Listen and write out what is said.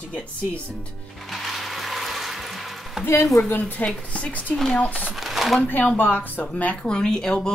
To get seasoned. Then we're going to take 16-ounce 1-pound box of macaroni elbow.